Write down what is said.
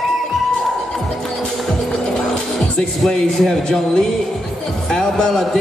Sixth place, we have John Lee, Albella.